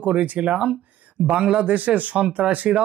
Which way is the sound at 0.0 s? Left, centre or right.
Right.